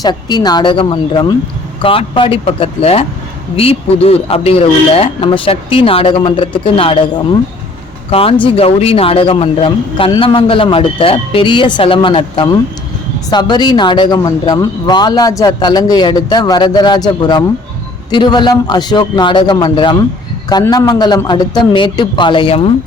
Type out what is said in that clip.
சக்தி நாடக மன்றம் காட்பாடி பக்கத்தில் புதூர் அப்படிங்கிற ஊரில் நம்ம சக்தி நாடக மன்றத்துக்கு நாடகம். காஞ்சி கௌரி நாடக மன்றம் கண்ணமங்கலம் அடுத்த பெரிய சலமநத்தம். சபரி நாடக மன்றம் வாலாஜா தலங்கை அடுத்த வரதராஜபுரம். திருவலம் அசோக் நாடக மன்றம் கண்ணமங்கலம் அடுத்த மேட்டுப்பாளையம்.